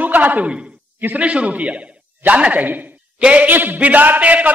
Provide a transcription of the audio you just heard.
कहां से हुई, किसने शुरू किया, जानना चाहिए कि इस बिदात।